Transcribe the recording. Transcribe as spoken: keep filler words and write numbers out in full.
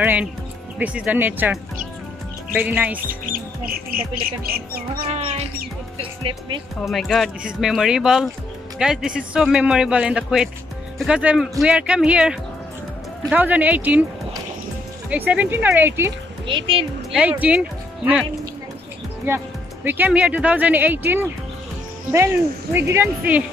Rain. This is the nature. Very nice. In the Philippines also. Hi, to sleep me. Oh my God, this is memorable. Guys, this is so memorable in the Kuwait because um, we are come here twenty eighteen. Eh, seventeen or eighteen? eighteen. eighteen. No. Yeah. We came here twenty eighteen. Then we didn't see.